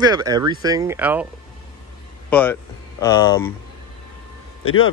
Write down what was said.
They have everything out, but they do have